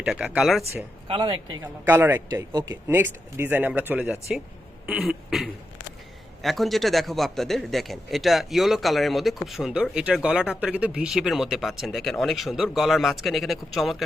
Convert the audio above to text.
টাকা। কালার আছে? কালার একটাই কালার। কালার একটাই। ওকে, নেক্সট ডিজাইন আমরা চলে যাচ্ছি। এখন যেটা দেখাবো আপনাদের, দেখেন এটা ইয়েলো কালারের মধ্যে খুব সুন্দর। এটার গলাটা আপনারা কিন্তু ভি শেপের মধ্যে পাচ্ছেন, দেখেন অনেক সুন্দর। গলার মাঝখানে এখানে খুব চমৎকার।